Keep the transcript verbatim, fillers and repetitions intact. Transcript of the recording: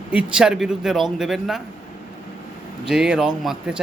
ইচ্ছার বিরুদ্ধে রং দেবেন না, যে রং মাখতে চায়।